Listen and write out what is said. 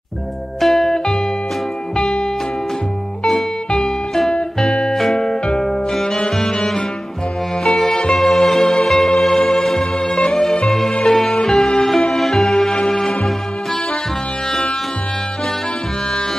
(no speech)